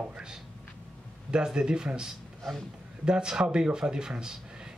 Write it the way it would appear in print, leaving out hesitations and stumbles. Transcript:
That's the difference. I mean, that's how big of a difference.